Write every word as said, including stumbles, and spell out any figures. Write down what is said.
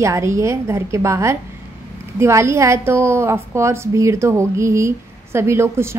आ रही है घर के बाहर। दिवाली है तो ऑफ कोर्स भीड़ तो होगी ही, सभी लोग कुछ।